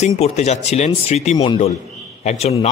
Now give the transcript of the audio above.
পড়তে যাচ্ছিলেন স্মৃতি মণ্ডল, একজন।